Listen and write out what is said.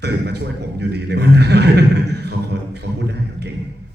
ตื่นมาช่วยผมอยู่ดีในวันถัดไป เขาพูดได้เขาเก่ง